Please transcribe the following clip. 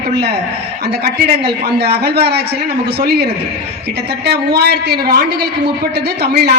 அந்த கட்டிடங்கள், அந்த அகழ்வாராய்ச்சியில நமக்கு சொல்கிறது. கிட்டத்தட்ட 3500 ஆண்டுகளுக்கு முற்பட்டது தமிழ்.